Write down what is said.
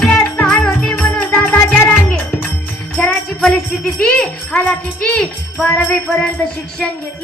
लहान होती म्हणून दादाच्या रांगे. घराची परिस्थिती ती हालाकीची, 12वी पर्यंत शिक्षण घेतलं.